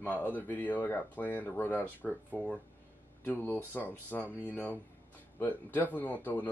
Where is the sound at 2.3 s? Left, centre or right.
Centre.